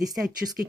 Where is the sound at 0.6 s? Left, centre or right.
Right.